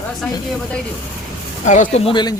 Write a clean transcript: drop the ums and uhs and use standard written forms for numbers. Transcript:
આ રસ્તો હું મેલીને.